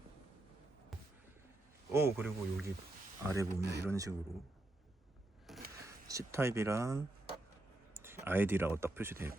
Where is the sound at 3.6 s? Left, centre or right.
Right.